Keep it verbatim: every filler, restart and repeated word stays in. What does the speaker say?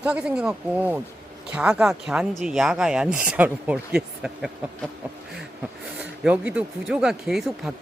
하게 생겨갖고 갸가 갸인지 야가 얀지 잘 모르겠어요. 여기도 구조가 계속 바뀌.